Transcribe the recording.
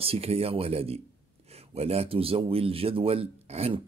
يا ولدي، ولا تزول الجدول عنك.